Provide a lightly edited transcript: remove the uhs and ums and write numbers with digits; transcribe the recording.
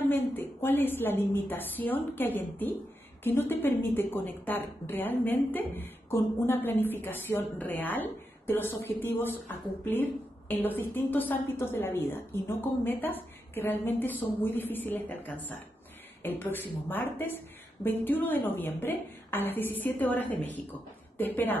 Realmente, ¿cuál es la limitación que hay en ti que no te permite conectar realmente con una planificación real de los objetivos a cumplir en los distintos ámbitos de la vida y no con metas que realmente son muy difíciles de alcanzar? El próximo martes 21 de noviembre a las 17 horas de México. Te esperamos.